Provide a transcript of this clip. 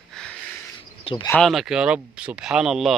سبحانك يا رب، سبحان الله.